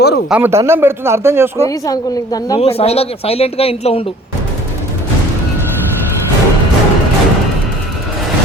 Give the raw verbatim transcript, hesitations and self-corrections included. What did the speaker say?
ఆమె దండం పెడుతుంది, అర్థం చేసుకో. ప్లీజ్ అంకుల్, నీకు దండం. నువ్వు సైలెంట్ సైలెంట్ గా ఇంట్లో ఉండు.